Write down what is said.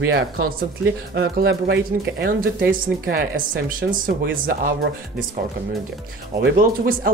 We are constantly collaborating and testing assumptions with our Discord community. We built with a